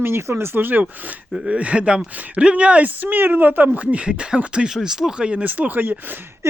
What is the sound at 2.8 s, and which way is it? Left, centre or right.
Speech, right.